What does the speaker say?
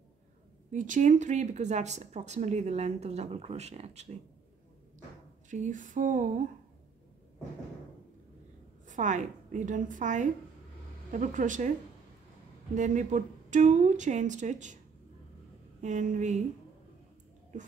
We chain 3 because that's approximately the length of double crochet actually. 3, 4, 5. We done 5 double crochet. Then we put 2 chain stitch and we do